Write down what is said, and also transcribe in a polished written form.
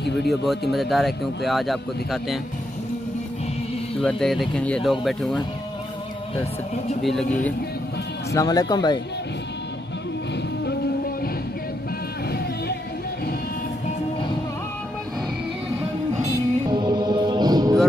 की वीडियो बहुत ही मज़ेदार है क्योंकि आज आपको दिखाते हैं। देखें ये लोग बैठे हुए हैं, भी लगी हुई है। अस्सलाम वालेकुम भाई।